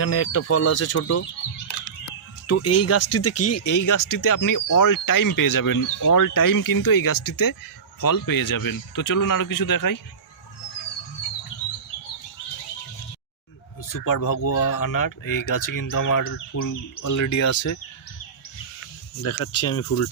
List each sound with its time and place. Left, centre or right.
0.0 s speech: left
2.5 s speech: left
13.9 s speech: left
18.8 s speech: left